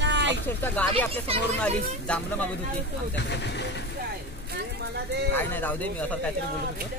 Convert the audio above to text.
अक्षरशः गाडी आपल्या समोरून आली, जांभळं मागत होती आमच्याकडे. काय नाही, जाऊ दे, मी असं काहीतरी बोलत होतो.